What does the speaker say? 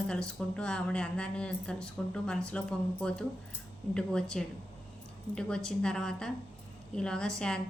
తలుసుకుంటూ, ఆవిడ అందాన్ని తలుసుకుంటూ మనసులో పొంగిపోతూ ఇంటికి వచ్చాడు. ఇంటికి వచ్చిన తర్వాత ఈలోగా శాంతి.